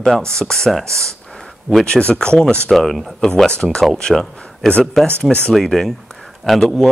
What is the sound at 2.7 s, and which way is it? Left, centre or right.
Speech, centre.